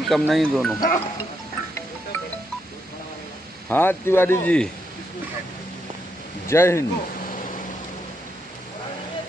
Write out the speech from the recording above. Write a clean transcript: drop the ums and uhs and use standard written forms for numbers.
कम नहीं दोनों। हाँ तिवारी जी, जय हिंद।